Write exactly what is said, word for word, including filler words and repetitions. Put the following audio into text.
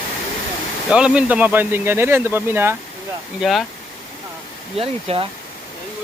எவ்வளோ மீன் தம்மா பயந்தீங்க? நிறைய இருந்தப்பா மீனா இங்கே இறங்கிச்சா?